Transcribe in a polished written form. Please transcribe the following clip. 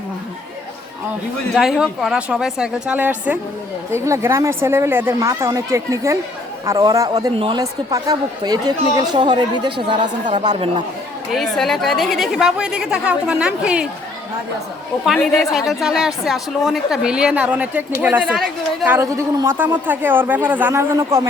যাই হোক, ওরা সবাই সাইকেল চালিয়ে আসছে। তো এগুলো গ্রামের ছেলেপেলে, এদের মাথা অনেক টেকনিক্যাল, আর ওরা ওদের নলেজ খুব পাকাভুক্ত। এই টেকনিক্যাল শহরে বিদেশে যারা আছেন তারা পারবেন না। এই ছেলেটা, দেখি দেখি বাবু, এদিকে তাকাও, তোমার নাম কি? ও পানি দিয়ে সাইকেল চালিয়ে আসছে। আসলে অনেকটা ভিলিয়ন আর অনেক টেকনিক্যাল আছে। কারো যদি কোনো মতামত থাকে ওর ব্যাপারে জানার জন্য কমে।